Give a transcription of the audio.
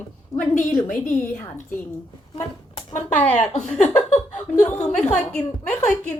มันดีหรือไม่ดีถามจริง มันแปลก มัน คือไม่เคยกิน ไม่เคยกิน